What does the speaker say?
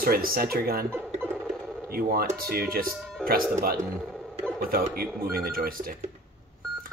Sorry, the center gun, you want to just press the button without moving the joystick.